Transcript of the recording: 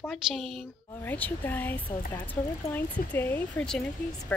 Watching. All right, you guys, so that's where we're going today for Jenofeve's